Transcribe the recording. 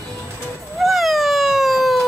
Wow!